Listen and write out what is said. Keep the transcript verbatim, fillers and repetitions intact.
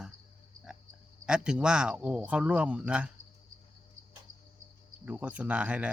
แอดถึงว่า โอ้เขาร่วมนะ ดูโฆษณาให้แล้ว